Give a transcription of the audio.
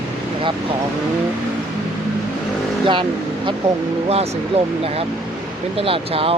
นะครับของ ย่านพัฒน์พงศ์หรือว่าสีลมนะครับ เป็นตลาดเช้า